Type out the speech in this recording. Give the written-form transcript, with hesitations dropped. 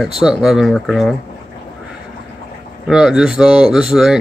It's something I've been working on. Not just all, this ain't